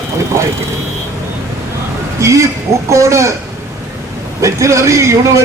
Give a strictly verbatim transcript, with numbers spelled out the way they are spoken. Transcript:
അഭിപ്രായപ്പെട്ടു. ഈ Pookode veterinary university.